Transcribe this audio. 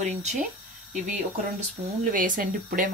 గురించి ఇవి ఒక 2 స్పూన్లు వేసండి ఇప్పుడే.